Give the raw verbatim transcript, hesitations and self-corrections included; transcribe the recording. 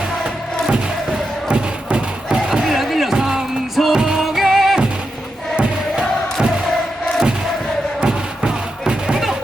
안 들려, 안 들려. 상성에.